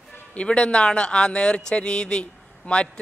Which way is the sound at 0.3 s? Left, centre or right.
Left.